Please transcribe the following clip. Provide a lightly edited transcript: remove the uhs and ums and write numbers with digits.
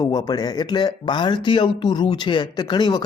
પડે. એટલે બહારથી આવતું રૂ છે તે ઘણી વખત.